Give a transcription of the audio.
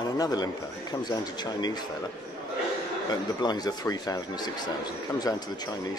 And another limper. It comes down to Chinese fella. The blinds are 3,000 and 6,000. Comes down to the Chinese